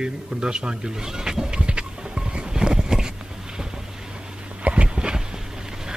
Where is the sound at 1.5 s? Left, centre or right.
Right.